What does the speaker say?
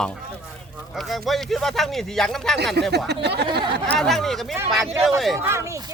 ก็บ่คิดว่าทางนี้สิอยากนำทางนั้นได้บ่ ทางนี้ก็มีปากอยู่เด้อเว้ย